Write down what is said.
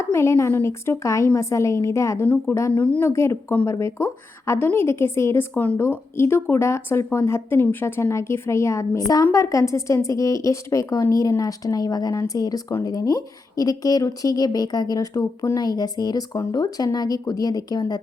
ಆದಮೇಲೆ ನಾನು ನೆಕ್ಸ್ಟು ಕಾಯಿ ಮಸಾಲೆ ಏನಿದೆ ಅದನ್ನು ಕೂಡ ನುಣ್ಣಗೆ ರುಬ್ಕೊಂಬರ್ಬೇಕು. ಅದನ್ನು ಇದಕ್ಕೆ ಸೇರಿಸ್ಕೊಂಡು ಇದು ಕೂಡ ಸ್ವಲ್ಪ ಒಂದು 10 ನಿಮಿಷ ಚೆನ್ನಾಗಿ ಫ್ರೈ ಆದಮೇಲೆ ಸಾಂಬಾರು ಕನ್ಸಿಸ್ಟೆನ್ಸಿಗೆ ಎಷ್ಟು ಬೇಕೋ ನೀರನ್ನು ಅಷ್ಟನ್ನು ಇವಾಗ ನಾನು ಸೇರಿಸ್ಕೊಂಡಿದ್ದೀನಿ. ಇದಕ್ಕೆ ರುಚಿಗೆ ಬೇಕಾಗಿರೋಷ್ಟು ಉಪ್ಪನ್ನು ಈಗ ಸೇರಿಸ್ಕೊಂಡು ಚೆನ್ನಾಗಿ ಕುದಿಯೋದಕ್ಕೆ ಒಂದು